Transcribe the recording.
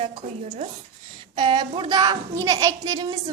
Koyuyoruz. Burada yine eklerimiz.